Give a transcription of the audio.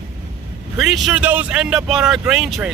Pretty sure those end up on our grain train.